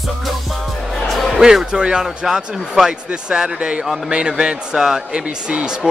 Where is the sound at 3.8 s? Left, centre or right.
Centre.